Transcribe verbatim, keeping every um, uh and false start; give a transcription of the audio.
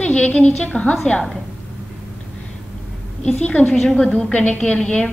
ये के नीचे कहाँ से आ गए? इसी कंफ्यूजन को दूर करने के लिए।